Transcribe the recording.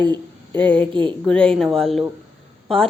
కి గురైన వాళ్ళు.